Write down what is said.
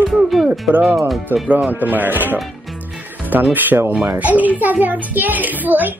Pronto, pronto, Marshall. Tá no chão, Marshall. A gente sabe onde que ele foi.